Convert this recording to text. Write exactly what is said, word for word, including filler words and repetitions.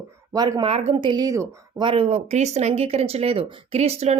వారికి మార్గం తెలియదు, వారు క్రీస్తుని అంగీకరించలేదు, క్రీస్తులోని.